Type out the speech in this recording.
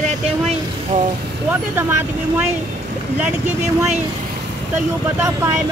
रहते वहीं, हाँ। वो के दामाद भी वहीं, लड़की भी वहीं, तो यूँ बताओ कहाँ।